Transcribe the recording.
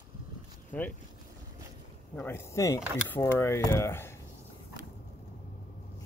Right. Now I think before I